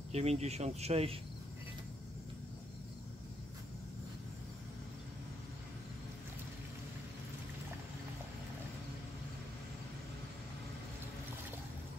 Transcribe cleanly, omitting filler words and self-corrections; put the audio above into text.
96.